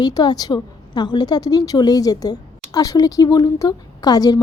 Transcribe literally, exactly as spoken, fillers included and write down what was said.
তো আছো, না হলে তো এতদিন চলেই যেতে। আসলে কি বলুন তো, কাজের।